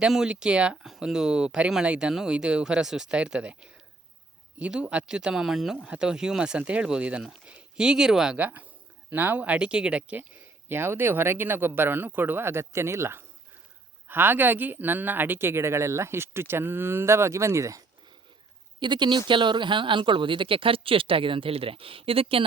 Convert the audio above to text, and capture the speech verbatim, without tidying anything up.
ಗಿಡಮೂಲಿಕೆಯ ಒಂದು ಪರಿಮಳ ಇದನ್ನು ಇದು ಹೊರಸೂಸ್ತಾ ಇರ್ತದೆ. ಇದು ಅತ್ಯುತ್ತಮ ಮಣ್ಣು ಅಥವಾ ಹ್ಯೂಮಸ್ ಅಂತ ಹೇಳ್ಬೋದು ಇದನ್ನು. ಹೀಗಿರುವಾಗ ನಾವು ಅಡಿಕೆ ಗಿಡಕ್ಕೆ ಯಾವುದೇ ಹೊರಗಿನ ಗೊಬ್ಬರವನ್ನು ಕೊಡುವ ಅಗತ್ಯನೇ ಇಲ್ಲ. ಹಾಗಾಗಿ ನನ್ನ ಅಡಿಕೆ ಗಿಡಗಳೆಲ್ಲ ಇಷ್ಟು ಚಂದವಾಗಿ ಬಂದಿದೆ. ಇದಕ್ಕೆ ನೀವು ಕೆಲವರು ಹ ಅಂದ್ಕೊಳ್ಬೋದು, ಇದಕ್ಕೆ ಖರ್ಚು ಎಷ್ಟಾಗಿದೆ ಅಂತ ಹೇಳಿದರೆ, ಇದಕ್ಕೆ.